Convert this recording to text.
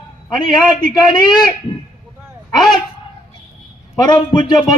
आणि या ठिकाणी आज परमपूज्य.